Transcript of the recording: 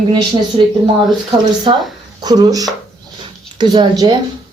Güneşine sürekli maruz kalırsa kurur. Güzelce.